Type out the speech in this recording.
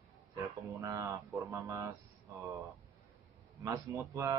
Será como una forma más mutua.